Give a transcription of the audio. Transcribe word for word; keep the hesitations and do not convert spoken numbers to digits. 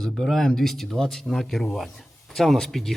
Забираємо двісті двадцять на керування. Це у нас підігрів.